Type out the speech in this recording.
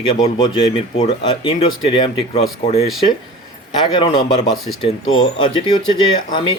বলবো যে Mirpur indoor স্টেডিয়ামটি cross করে এসে 11 নম্বর বাস স্ট্যান্ড। তো যেটি হচ্ছে যে আমি